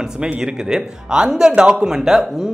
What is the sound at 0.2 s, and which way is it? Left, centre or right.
Speech, centre.